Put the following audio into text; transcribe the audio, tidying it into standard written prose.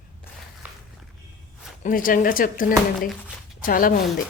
నిజంగా చెప్తున్నానండి, చాలా బాగుంది.